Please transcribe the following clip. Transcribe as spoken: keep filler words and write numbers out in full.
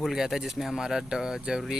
भूल गया था, जिसमें हमारा ज़रूरी।